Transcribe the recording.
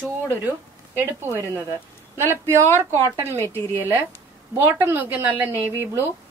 ചൂടൊരു എടുപ്പ് വരുന്നത്. നല്ല pure cotton material. Bottom നോക്കി നല്ല നേവി ബ്ലൂ.